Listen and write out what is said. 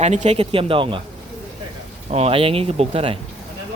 อันนี้ใช้กระเทียมดองเหรอ อ๋อไอ้อย่างนี้กระปุกเท่าไหร่?